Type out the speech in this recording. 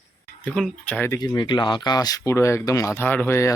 দেখুন চারিদিকে মেঘলা আকাশ, পুরো একদম আধার হয়ে।